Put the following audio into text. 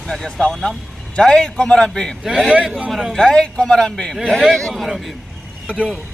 చేస్తా ఉన్నాం. జై కొమరం భీం, జై కొమరం భీం, జై కొమరం భీం. రోజు.